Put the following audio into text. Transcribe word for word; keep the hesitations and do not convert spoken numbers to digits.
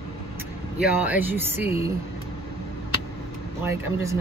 Y'all, as you see, like, I'm just not.